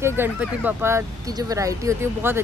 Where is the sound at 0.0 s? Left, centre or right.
Centre.